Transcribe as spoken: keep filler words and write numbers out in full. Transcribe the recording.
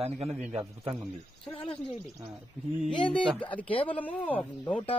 దానికన్నా దీనికి అద్భుతంగా ఉంది. సరే ఆలోచన చేయండి. ఆ, ఈ ఏంది అది కేవలము నూట.